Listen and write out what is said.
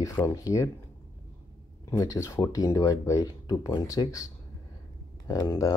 From here, which is 14 divided by 2.6, and the